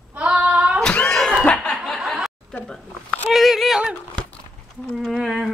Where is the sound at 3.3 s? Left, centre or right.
Centre.